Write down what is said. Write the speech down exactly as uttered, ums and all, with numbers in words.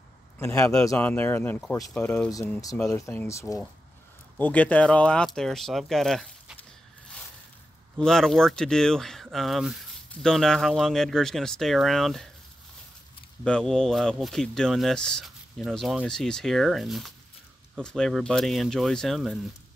and have those on there. And then of course photos and some other things. We'll, we'll get that all out there. So I've got a lot of work to do. Um, don't know how long Edgar's gonna stay around, but we'll, uh, we'll keep doing this, you know, as long as he's here, and hopefully everybody enjoys him and